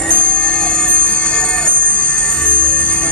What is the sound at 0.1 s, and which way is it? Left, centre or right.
Music, left.